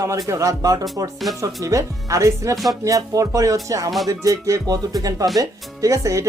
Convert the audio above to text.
আমাদেরকে রাত 12টার পর স্ন্যাপশট নিবে। আর এই স্ন্যাপশট নেওয়ার পর পরই হচ্ছে আমাদের যে কে কত টোকেন পাবে, ঠিক আছে, এটা।